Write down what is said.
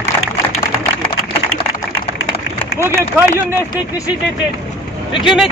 Bugün kayyum destekli şiddetin hükümet